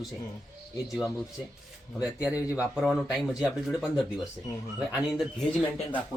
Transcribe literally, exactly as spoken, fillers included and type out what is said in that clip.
છે એ જ જીવામૃત છે. હવે અત્યારે જે વાપરવાનો ટાઈમ હજી આપણી જોડે પંદર દિવસ છે. હવે આની અંદર ભેજ મેન્ટેન રાખવો.